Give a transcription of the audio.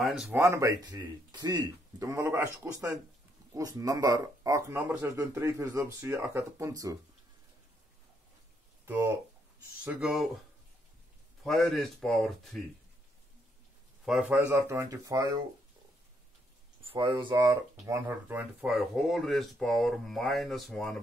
Minus 1 by 3, 3۔ دوٚپُن مطلب اَسہِ چھُ کُس تام کُس نمبر، اکھ نمبر چھُ اَسہِ دیُن ترٛیٚیہِ پھِرِ ضرب، سُہ یی 125۔ تو سُہ گوٚو 5 raised power 3۔ 5 5s are 25, 5s are 125, whole raised power minus 1۔